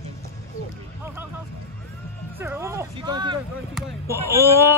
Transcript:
Keep going, keep going, keep going. Oh!